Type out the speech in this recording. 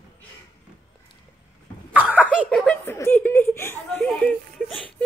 I almost did it. I'm okay.